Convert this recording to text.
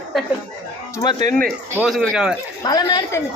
சும்மா தென்னு போசுங்க இருக்காவ. மழை மாதிரி தென்னு.